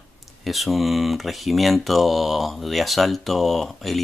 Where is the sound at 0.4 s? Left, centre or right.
Centre.